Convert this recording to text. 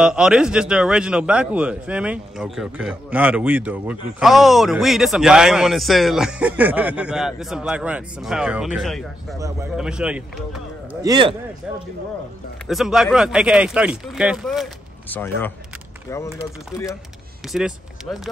Oh, this is just the original backwood. Feel me? Okay. Nah, the weed though. What kind? Oh, the weed. This some black I ain't want to say it like. Oh, my bad. This some black runts. Some power. Let me show you. Let me show you. Yeah. This some black runts, aka sturdy. Okay. It's on y'all. Y'all want to go to the studio? You see this? Let's go.